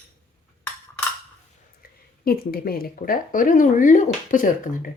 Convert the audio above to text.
ഇതിന്റെ മേലെ കൂടെ ഒരു നുള്ളു ഉപ്പ് ചേർക്കുന്നുണ്ട്.